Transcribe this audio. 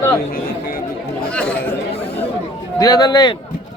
2000 নেন।